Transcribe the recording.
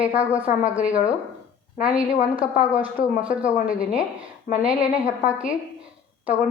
ಬೇಕಾಗುವ ಸಾಮಗ್ರಿಗಳು: ನಾನಿಲ್ಲಿ 1 ಕಪ್ ಆಗುವಷ್ಟು ಮೊಸರು ತೊಗೊಂಡಿದ್ದೀನಿ. ಮನೆಯಲ್ಲೇ ಹೆಪ್ಪಾಕಿ.